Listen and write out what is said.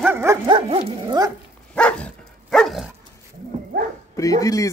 Pridi, Lisa.